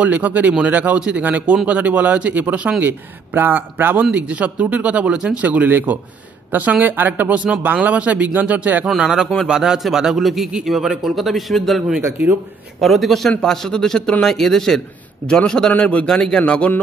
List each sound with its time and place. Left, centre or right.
0.0 s speech: right
0.9 s speech: right
2.8 s speech: right
4.0 s speech: right
5.4 s speech: right
8.8 s a man's voice: centre
12.8 s a man's voice: centre
13.4 s a man's voice: centre
15.8 s a man's voice: left
16.1 s a man's voice: centre